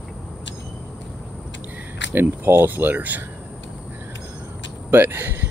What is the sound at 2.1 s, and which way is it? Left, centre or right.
Speech, right.